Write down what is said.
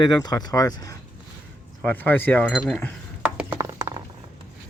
ต้องถอดถ้อยเสียออกครับเนี่ย